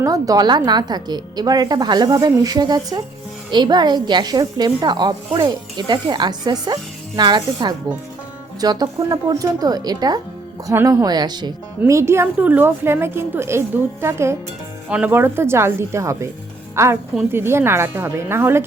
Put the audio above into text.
দলা না থাকে। এবার এটা ভালোভাবে মিশে গেছে। এইবারে গ্যাসের ফ্লেমটা অফ করে এটাকে আস্তে আস্তে নাড়াতে থাকবো যতক্ষণ না পর্যন্ত এটা ঘন হয়ে আসে। Medium to low ফ্লেমে কিন্তু এই দুধটাকে অনবরত জাল দিতে হবে আর খুন্তি দিয়ে নাড়াতে হবে, না হলে।